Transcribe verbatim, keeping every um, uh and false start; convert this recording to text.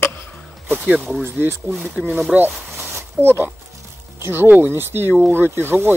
Пакет груздей с кульбиками набрал. Вот он. Тяжелый, нести его уже тяжело.